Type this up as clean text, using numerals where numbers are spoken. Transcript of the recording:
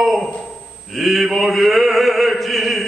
И во веки.